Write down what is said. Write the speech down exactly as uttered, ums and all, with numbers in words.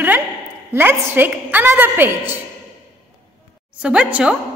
Children, let's take another page. So बच्चों,